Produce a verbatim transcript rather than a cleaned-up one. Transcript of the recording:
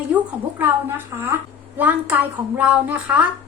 อายุของพวกเรานะคะ ร่างกายของเรานะคะ